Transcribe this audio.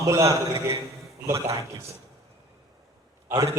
ஹம்பிளா இருந்ததுக்கு ரொம்ப thank you sir. அடுத்து.